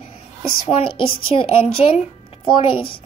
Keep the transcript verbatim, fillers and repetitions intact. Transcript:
This one is two engine. Ford is.